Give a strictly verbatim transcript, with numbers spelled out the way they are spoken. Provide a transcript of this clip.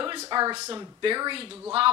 Those are some buried lava.